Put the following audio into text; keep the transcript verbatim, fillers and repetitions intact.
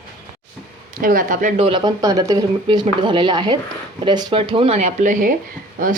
हे बघा, आता आपल्या डोला पण पंधरा ते वीस मिनटं झालेले आहेत रेस्टवर ठेवून आणि आपलं हे.